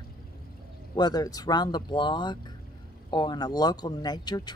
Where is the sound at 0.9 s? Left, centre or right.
Centre.